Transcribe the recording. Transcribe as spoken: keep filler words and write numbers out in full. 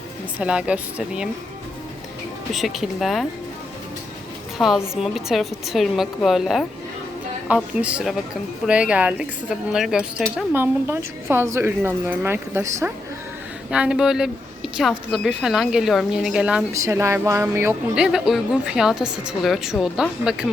Mesela göstereyim. Bu şekilde. Kazma, bir tarafı tırmık böyle. altmış lira bakın. Buraya geldik. Size bunları göstereceğim. Ben buradan çok fazla ürün alıyorum arkadaşlar. Yani böyle iki haftada bir falan geliyorum. Yeni gelen bir şeyler var mı yok mu diye ve uygun fiyata satılıyor çoğu da. Bakın.